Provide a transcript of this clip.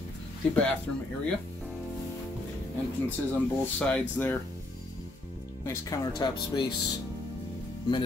The bathroom area. Entrances on both sides there. Nice countertop space.